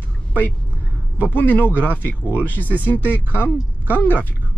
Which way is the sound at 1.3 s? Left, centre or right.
Left.